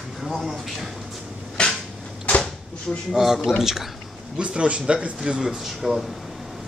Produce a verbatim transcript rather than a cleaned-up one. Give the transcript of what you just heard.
Микроволновке. Слушай, очень А, быстро, клубничка. Да? Быстро очень, да, кристаллизуется шоколад?